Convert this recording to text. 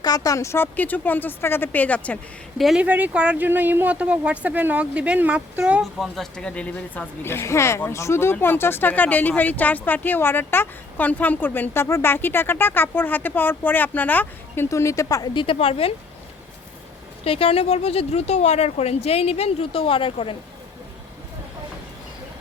কাতান সব কিছু 50 টাকাতে পেয়ে যাচ্ছেন। ডেলিভারি করার জন্য ইমো অথবা হোয়াটসঅ্যাপে নক দিবেন। মাত্র শুধু 50 টাকা ডেলিভারি চার্জ বিকাশ। হ্যাঁ, শুধু 50 টাকা ডেলিভারি চার্জ পাঠিয়ে অর্ডারটা কনফার্ম করবেন। তারপর বাকি টাকাটা কাপড় হাতে পাওয়ার পরে আপনারা কিন্তু দিতে পারবেন। তো এই কারণে বলবো যে দ্রুত অর্ডার করেন, যেই নেবেন দ্রুত অর্ডার করেন।